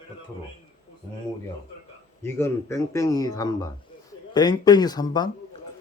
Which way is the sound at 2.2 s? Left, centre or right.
Centre.